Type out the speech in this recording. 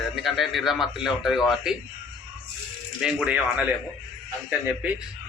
ఎందుకంటే నిర్దమత్తులనే ఉంటుంది కాబట్టి మేము కూడా ఏం అనలేము. అందుకని చెప్పి.